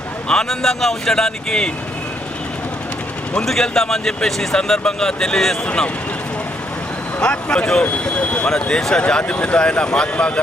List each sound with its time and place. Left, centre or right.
0.3 s speech: centre
3.3 s speech: centre
7.2 s speech: centre